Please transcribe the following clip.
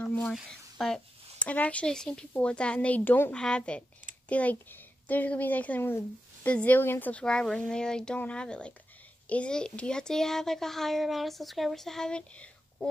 Or more, but I've actually seen people with that and they don't have it. They like, there's gonna be like someone with a bazillion subscribers and they like don't have it. Like, is it, do you have to have like a higher amount of subscribers to have it?